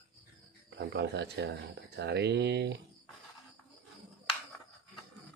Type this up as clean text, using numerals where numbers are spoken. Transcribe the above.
Pelan-pelan saja kita cari.